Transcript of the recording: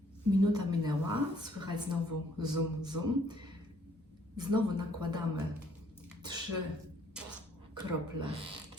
Minuta minęła, słychać znowu zoom, zoom. Znowu nakładamy 3 krople.